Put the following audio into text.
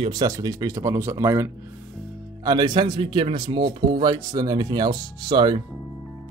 Obsessed with these booster bundles at the moment. And they tend to be giving us more pull rates than anything else. So